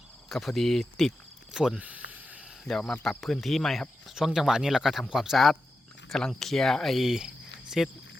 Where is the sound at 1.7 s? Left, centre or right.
Centre.